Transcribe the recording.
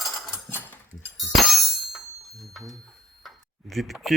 Вітки.